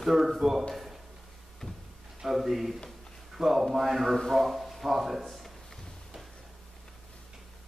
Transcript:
Third book of the 12 minor prophets.